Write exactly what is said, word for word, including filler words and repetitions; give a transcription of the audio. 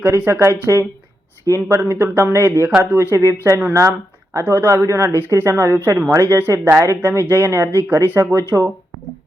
કરી શકાય છે. સ્ક્રીન પર મિત્રો, તમને દેખાતું હશે વેબસાઇટનું નામ, અથવા તો આ વિડીયોના ડિસ્ક્રિપ્શનમાં વેબસાઇટ મળી જશે. ડાયરેક્ટ તમે જઈ અને અરજી કરી શકો છો.